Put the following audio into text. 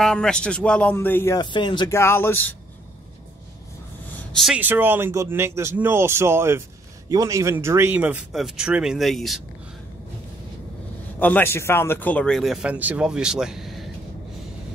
Armrest as well on the Fainsa Galas. Seats are all in good nick. There's no sort of, you wouldn't even dream of trimming these. Unless you found the colour really offensive, obviously.